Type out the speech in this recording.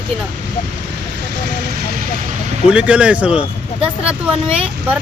तिनं. कोणी केलं हे सगळं? दशरथ वनवे.